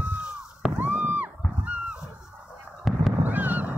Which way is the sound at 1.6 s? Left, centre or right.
Right.